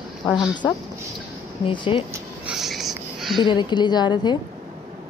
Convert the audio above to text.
और हम सब नीचे डिनर के लिए जा रहे थे।